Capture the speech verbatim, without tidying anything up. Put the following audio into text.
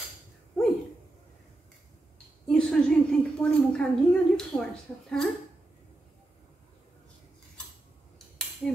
Ui! Isso a gente tem que pôr um bocadinho de força, tá? É.